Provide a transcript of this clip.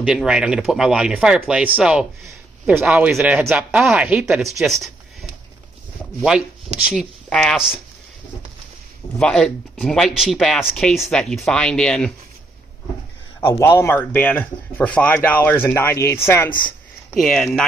Didn't write, I'm going to put my log in your fireplace. So there's always a heads up. Ah, I hate that it's just white, cheap ass case that you'd find in a Walmart bin for $5.98 in